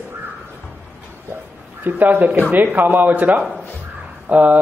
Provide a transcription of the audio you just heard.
Chittas that can take Kamavachara.